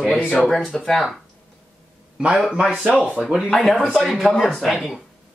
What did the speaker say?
What are you going to bring to the fam? Myself. Like, what do you mean? I never thought you'd come here begging.